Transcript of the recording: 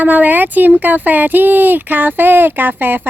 มาแวะชิมกาแฟที่คาเฟ่กาแฟ